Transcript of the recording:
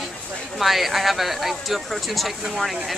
I do a protein shake in the morning, and